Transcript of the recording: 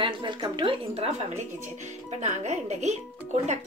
Welcome to Indira family kitchen. இப்போ நாங்கள் இன்றைக்கி கொண்ட